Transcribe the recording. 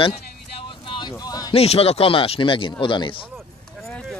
Nincs meg a kamásni megint, oda néz.